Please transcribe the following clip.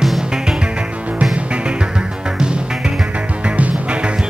(no speech)